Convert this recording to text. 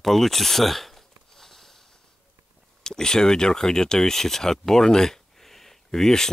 Получится, еще ведерко где-то висит отборной вишни.